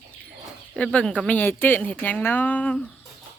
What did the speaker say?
ไปเบิ่งกับแม่ใหญ่จื้นเฮ็ดหยังน้อ